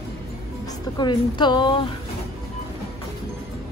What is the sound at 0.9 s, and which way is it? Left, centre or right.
Speech, centre.